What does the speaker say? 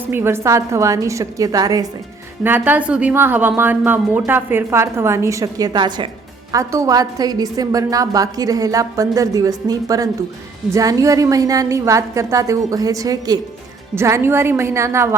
વરસાદ થવાની શક્યતા રહેશે. નાતાલ સુધીમાં હવામાનમાં મોટા ફેરફાર થવાની શક્યતા છે. આ તો વાત થઈ ડિસેમ્બરના બાકી રહેલા 15 દિવસની, પરંતુ જાન્યુઆરી મહિનાની વાત કરતાં તેઓ કહે છે કે જાન્યુઆરી મહિનાના